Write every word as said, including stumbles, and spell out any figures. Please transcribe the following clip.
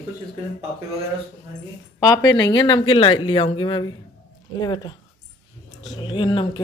कुछ इसके पापे वगैरह सुनाइए। पापे नहीं है, नमकीन ले आऊँगी मैं अभी। ले बेटा, ये नमकीन।